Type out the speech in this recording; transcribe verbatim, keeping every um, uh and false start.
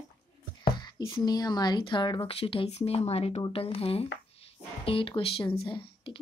इसमें हमारी third worksheet है, इसमें हमारे टोटल हैं एट क्वेश्चंस हैं, ठीक है।